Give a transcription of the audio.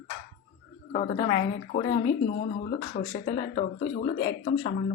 কতটা ম্যারিনেট করে আমি নুন, হলুদ, সর্ষে তেল আর টক দই, হলুদ একদম সামান্য।